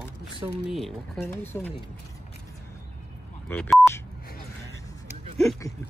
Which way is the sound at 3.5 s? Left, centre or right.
Centre.